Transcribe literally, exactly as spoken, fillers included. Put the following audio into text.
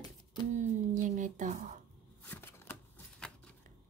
อืม ยังไงต่อ